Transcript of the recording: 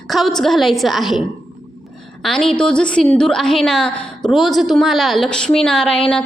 खाऊच घालायचं आहे. आणि तो जो सिंदूर आहे ना, रोज तुम्हाला लक्ष्मीनारायणाचा.